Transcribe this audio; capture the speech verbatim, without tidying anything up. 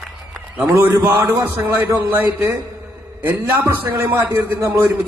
നമ്മൾ ഒരുപാട് വർഷങ്ങളായിട്ട് ഒന്നായിട്ട് എല്ലാ പ്രശ്നങ്ങളെയും മാറ്റി നിർത്തി നമ്മൾ ഒരുമിച്ച്.